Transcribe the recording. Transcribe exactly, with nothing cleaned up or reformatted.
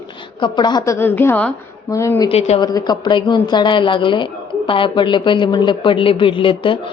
कपडा हातातच घ्यावा म्हणून मी त्याच्यावरती कपडा घेऊन चढायला लागले. पाया पडले पहिले, म्हणले पडले भिडले तर.